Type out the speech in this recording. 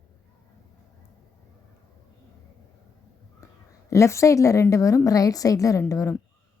Left சைடில் 2 வரும், right சைடில் 2 வரும்.